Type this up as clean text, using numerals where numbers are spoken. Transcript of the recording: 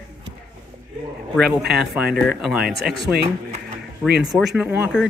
Rebel Pathfinder, Alliance X-Wing, Reinforcement Walker,